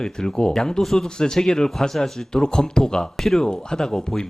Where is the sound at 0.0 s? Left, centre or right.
Centre.